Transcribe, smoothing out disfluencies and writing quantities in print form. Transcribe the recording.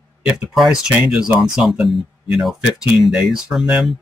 If the price changes on something, you know, 15 days from them,